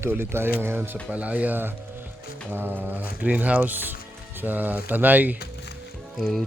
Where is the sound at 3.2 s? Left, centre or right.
Right.